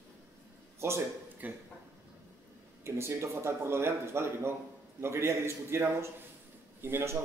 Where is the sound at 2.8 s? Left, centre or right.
Right.